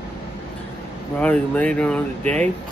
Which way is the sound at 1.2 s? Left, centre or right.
Centre.